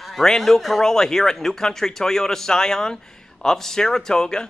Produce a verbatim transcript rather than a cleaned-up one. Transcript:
Brand new Corolla here at New Country Toyota Scion of Saratoga.